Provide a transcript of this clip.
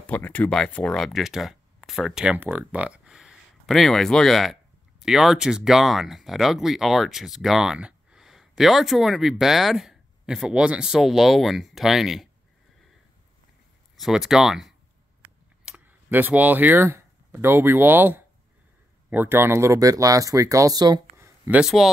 Putting a 2x4 up just for temp work. But anyways, look at that. The arch is gone. That ugly arch is gone. The arch wouldn't be bad if it wasn't so low and tiny. So it's gone. This wall here, adobe wall, worked on a little bit last week also. This wall